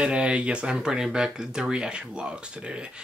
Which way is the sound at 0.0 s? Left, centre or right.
Centre.